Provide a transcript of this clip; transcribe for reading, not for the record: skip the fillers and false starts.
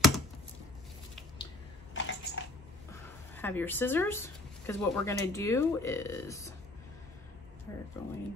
Have your scissors, because what we're gonna do is we're going